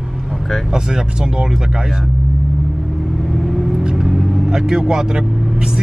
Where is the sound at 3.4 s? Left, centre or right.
Centre.